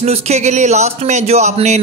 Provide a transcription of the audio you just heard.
नुस्खे के लिए लास्ट में जो आपने